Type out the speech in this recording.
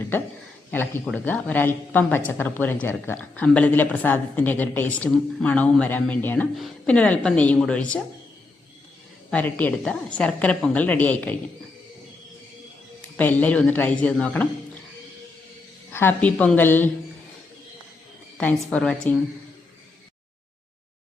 ഇട്ട് ഇളക്കി കൊടുക്കുക. ഒരല്പം പച്ചക്കർപ്പൂരം ചേർക്കുക. അമ്പലത്തിലെ പ്രസാദത്തിന്റെയൊക്കെ ഒരു ടേസ്റ്റും മണവും വരാൻ വേണ്ടിയാണ്. പിന്നെ ഒരല്പം നെയ്യും കൂടെ ഒഴിച്ച് വരട്ടിയെടുത്ത ശർക്കര പൊങ്കൽ റെഡിയായി കഴിഞ്ഞു. അപ്പോൾ എല്ലാവരും ഒന്ന് ട്രൈ ചെയ്ത് നോക്കണം. Happy Pongal. Thanks for watching.